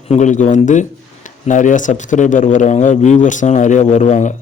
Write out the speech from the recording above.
உங்களுக்கு வந்து நிறையா சப்ஸ்கிரைபர் வருவாங்க, வியூவர்ஸும் நிறையா வருவாங்க.